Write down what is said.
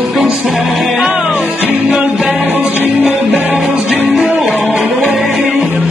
Jingle bells, jingle bells, jingle all the way.